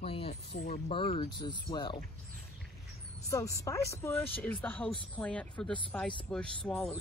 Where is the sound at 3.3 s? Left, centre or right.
Centre.